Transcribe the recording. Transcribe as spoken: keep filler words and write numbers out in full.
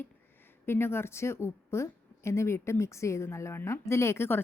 പിന്നെ കുറച്ച് ഉപ്പ് എന്നിവയിട്ട് മിക്സ് ചെയ്തു നല്ലവണ്ണം. ഇതിലേക്ക് കുറച്ച്.